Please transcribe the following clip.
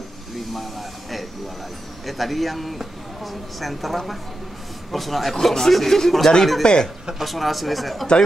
Lima lah, dua lagi. Tadi yang center apa? Personal Dari P. Personal Tadi.